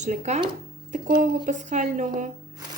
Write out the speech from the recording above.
Рушника такого пасхального.